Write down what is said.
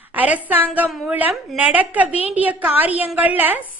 அரசாங்கம் மூலம் நடக்க வேண்டிய காரியங்கள்ல